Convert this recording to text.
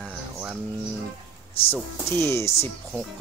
วัน ศุกร์ที่ 16